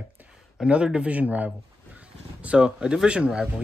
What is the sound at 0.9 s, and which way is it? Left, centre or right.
Speech, right.